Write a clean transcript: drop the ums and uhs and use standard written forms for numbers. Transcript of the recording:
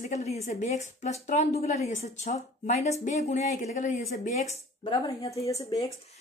એટલે કેટલા થઈ જશે? બે એક્સ. પ્લસ ત્રણ દુ કેટલા થઈ જશે? છ. માઇનસ બે ગુણ્યા એક એટલે કેટલા થઈ જશે? બે એક્સ, બરાબર? અહીંયા થઈ જશે બે એક્સ.